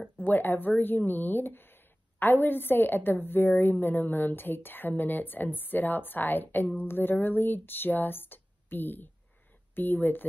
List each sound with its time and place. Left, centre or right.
0.2 s speech: left